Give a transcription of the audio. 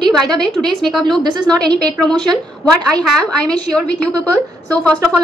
By the way, today's makeup look, this is not any paid promotion. What I have, I may share with you people. So first of all,